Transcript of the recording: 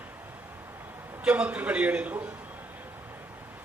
ಮುಖ್ಯಮಂತ್ರಿಗಳು ಹೇಳಿದರು.